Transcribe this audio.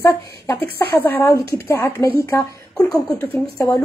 يعطيك الصحة زهره و l'équipe تاعك مليكة، كلكم كنتوا في المستوى.